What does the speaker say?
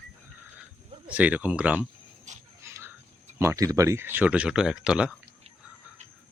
সেই রকম গ্রাম, মাটির বাড়ি, ছোট ছোট একতলা।